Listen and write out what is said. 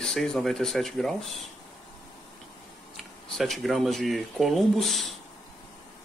96, 97 graus. 7 gramas de Columbus.